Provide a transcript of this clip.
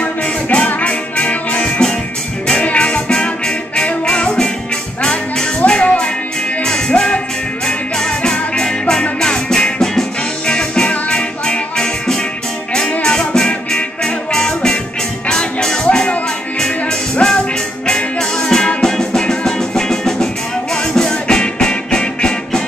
In the corner has.